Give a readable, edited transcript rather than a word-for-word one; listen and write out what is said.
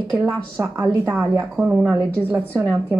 E che lascia all'Italia con una legislazione antimafia.